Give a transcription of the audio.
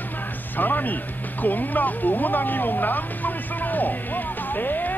さらにこんな大波も何のその。